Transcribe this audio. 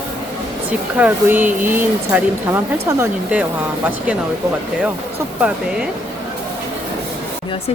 직화구이 2인 자림 48,000원인데 와, 맛있게 나올 것 같아요. 솥밥에.